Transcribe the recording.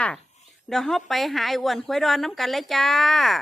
เดี๋ยวเฮาไปหาไอ้อ้วนควายดอนนำกันเลยจ้า